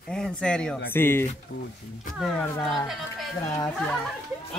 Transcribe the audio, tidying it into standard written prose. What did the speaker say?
¿En serio? Sí. De verdad. Gracias.